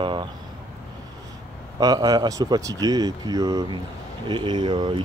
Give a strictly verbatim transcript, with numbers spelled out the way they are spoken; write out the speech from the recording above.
à, à, à se fatiguer et puis euh, et, et, euh, il